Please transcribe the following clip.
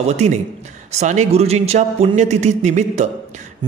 वतीने साने गुरुजींच्या पुण्यतिथीनिमित्त.